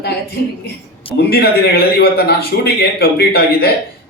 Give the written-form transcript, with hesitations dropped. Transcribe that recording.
ಗೊತ್ತಾಗುತ್ತೆ ನಿಮಗೆ. ಮುಂದಿನ ದಿನಗಳಲ್ಲಿ ಇವತ್ತು ನಾನು ಶೂಟಿಂಗ್ ಏನು ಕಂಪ್ಲೀಟ್ ಆಗಿದೆ.